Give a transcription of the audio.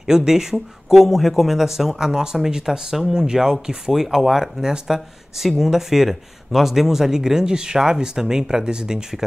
Eu deixo como recomendação a nossa meditação mundial que foi ao ar nesta segunda-feira. Nós demos ali grandes chaves também para a desidentificação.